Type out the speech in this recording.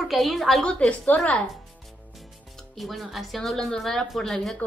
Porque ahí algo te estorba. Y bueno, así ando hablando rara por la vida.